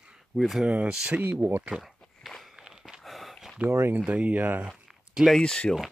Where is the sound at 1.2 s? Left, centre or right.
Right.